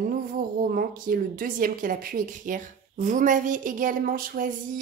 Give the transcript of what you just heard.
Nouveau roman qui est le deuxième qu'elle a pu écrire. Vous m'avez également choisi